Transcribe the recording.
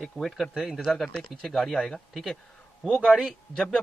एक वेट करते हैं, इंतजार करते हैं, पीछे गाड़ी आएगा, ठीक है। वो गाड़ी जब भी।